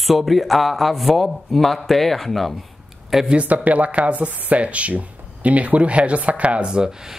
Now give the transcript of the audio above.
Sobre a avó materna, é vista pela casa 7. E Mercúrio rege essa casa.